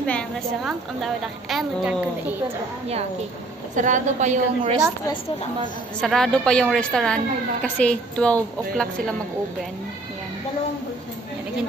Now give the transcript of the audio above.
Bij een restaurant, omdat we daar eindelijk aan kunnen eten. Yeah, okay. Sarado pa yung Dat restaurant. Sarado pa yung restaurant kasi 12 o'clock sila mag-open. Yan. Yan, naghintay.